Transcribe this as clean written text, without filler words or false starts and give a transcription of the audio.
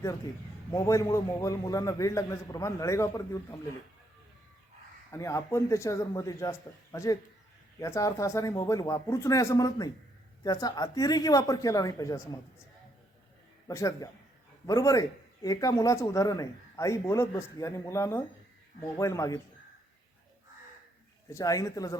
विद्यार्थी मोबाईलमुळं मोबाईल मुलांना वेड लागण्याचं प्रमाण नळेगावपर्यंत येऊन थांबलेले आहे. आणि आपण त्याच्या जर मध्ये जास्त, म्हणजे याचा अर्थ असा नाही मोबाईल वापरूच नाही असं म्हणत नाही, त्याचा अतिरेकी वापर केला नाही पाहिजे असं महत्त्वाचं. लक्षात घ्या, बरोबर आहे. एका मुलाचं उदाहरण आहे, आई बोलत बसली आणि मुलानं मोबाईल मागितलं, त्याच्या आईने त्याला जर